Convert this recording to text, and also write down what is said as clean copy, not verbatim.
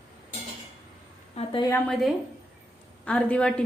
आता यामध्ये अर्धी वाटी.